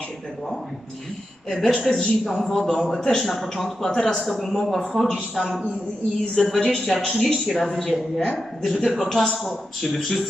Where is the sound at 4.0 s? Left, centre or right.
Centre.